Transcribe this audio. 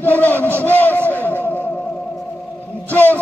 पूरा विश्वास है। जो।